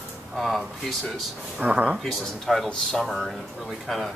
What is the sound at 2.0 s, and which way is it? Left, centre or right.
Speech, centre.